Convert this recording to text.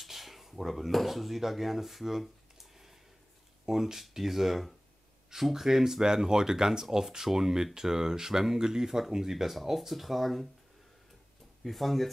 Oder benutze sie da gerne für. Und diese Schuhcremes werden heute ganz oft schon mit Schwämmen geliefert, um sie besser aufzutragen. Wir fangen jetzt